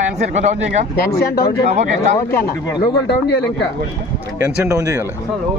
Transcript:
లోగోలు down చేయాలి, ఇంకా NCN down చేయాలి.